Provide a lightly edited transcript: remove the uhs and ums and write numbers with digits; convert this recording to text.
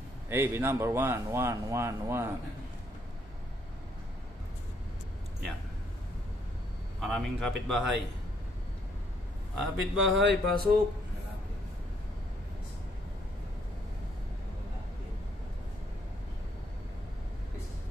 AB number 1, 1, 1, 1. Yan. Maraming kapitbahay. Kapitbahay, pasok.